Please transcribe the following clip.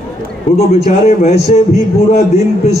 वो तो बेचारे वैसे भी पूरा दिन पे।